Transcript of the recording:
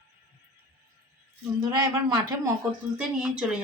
বন্ধুরা, এবার মাঠে মকর তুলতে নিয়ে চলে।